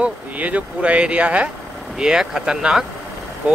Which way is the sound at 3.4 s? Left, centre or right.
Right.